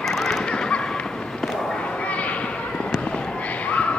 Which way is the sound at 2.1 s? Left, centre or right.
Left.